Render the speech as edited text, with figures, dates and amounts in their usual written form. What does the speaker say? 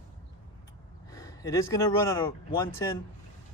It is going to run on a 110.